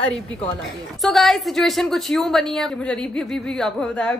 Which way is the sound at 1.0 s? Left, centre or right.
Centre.